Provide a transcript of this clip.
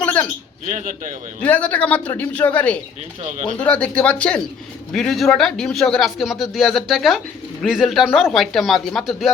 বলে দেন। 2000 টাকা ভাই। 2000 টাকা মাত্র ডিম সহকারে। ডিম সহকারে। বন্ধুরা দেখতে পাচ্ছেন বিউটি জোড়াটা ডিম সহকারে আজকে মাত্র 2000 টাকা। গ্রিজেলটা নর, হোয়াইটটা মাদি, মাত্র দুই।